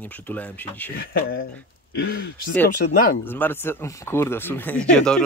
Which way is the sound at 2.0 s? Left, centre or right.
Left.